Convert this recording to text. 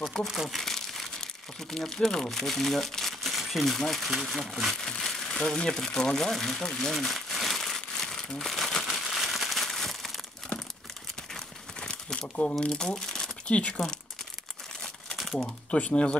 Упаковка, посылка не отслеживалась, поэтому я вообще не знаю, что здесь находится. Даже не предполагаю, но сейчас глянем. Запаковано не было. Птичка. О, точно я